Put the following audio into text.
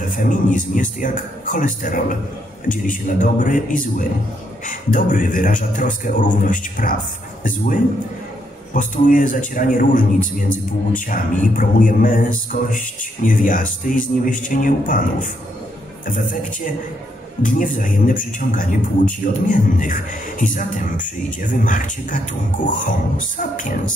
Feminizm jest jak cholesterol. Dzieli się na dobry i zły. Dobry wyraża troskę o równość praw. Zły postuluje zacieranie różnic między płciami, promuje męskość niewiasty i zniewieścienie u panów. W efekcie ginie wzajemne przyciąganie płci odmiennych i zatem przyjdzie wymarcie gatunku Homo sapiens.